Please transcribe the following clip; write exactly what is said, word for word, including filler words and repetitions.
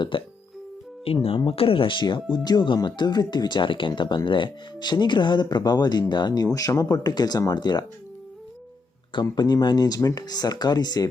ಇನ್ನು ಮಕರ ರಾಶಿಯ ಉದ್ಯೋಗ ಮತ್ತು ವೃತ್ತಿ ವಿಚಾರಕ್ಕೆ ಅಂತ ಬಂದರೆ, ಶನಿಗ್ರಹದ ಪ್ರಭಾವದಿಂದ ನೀವು ಶ್ರಮಪಟ್ಟು ಕೆಲಸ ಮಾಡ್ತೀರಾ. ಕಂಪನಿ ಮ್ಯಾನೇಜ್ಮೆಂಟ್, ಸರ್ಕಾರಿ ಸೇವೆ.